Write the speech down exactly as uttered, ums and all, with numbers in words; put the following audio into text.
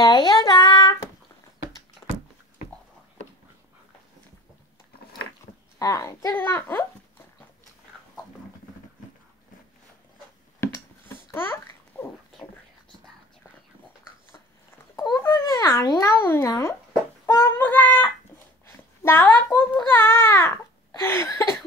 내려라. 아, 끝나, 응? 응? 꼬부기는 안 나오냐? 꼬부가! 나와, 꼬부가!